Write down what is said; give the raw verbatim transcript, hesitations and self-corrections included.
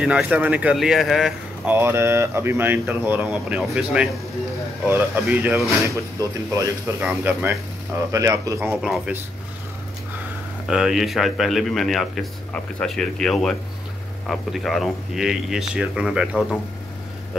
नाश्ता मैंने कर लिया है और अभी मैं इंटर हो रहा हूँ अपने ऑफिस में और अभी जो है वो मैंने कुछ दो तीन प्रोजेक्ट्स पर काम करना है। पहले आपको दिखाऊँ अपना ऑफिस। ये शायद पहले भी मैंने आपके आपके साथ शेयर किया हुआ है, आपको दिखा रहा हूँ। ये ये चेयर पर मैं बैठा होता हूँ।